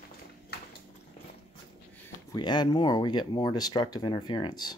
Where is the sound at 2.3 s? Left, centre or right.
Centre.